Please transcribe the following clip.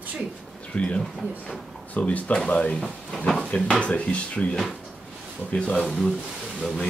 Three. Three, yeah? Yes. So we start by, get this a history, yeah? Okay, so I will do the way.